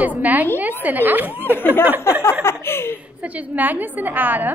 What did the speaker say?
As Magnus and Adam. Such as Magnus and Adam.